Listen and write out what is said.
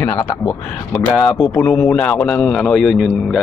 Nakatakbo. Magpupuno muna ako ng ano yun, yung.